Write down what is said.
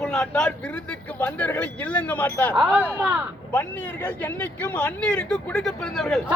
நாட்டார் விருதுக்கு வந்தவர்களை இல்லங்க மாட்டார். வன்னியர்கள் என்னைக்கும் அந்நியருக்கு கொடுக்க பிறந்தவர்கள்.